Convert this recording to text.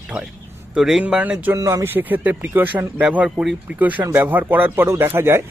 হয়। তো রেইন বার্নের জন্য আমি সেক্ষেত্রে প্রিকশন ব্যবহার করি। প্রিকশন ব্যবহার করার পরেও দেখা যায়।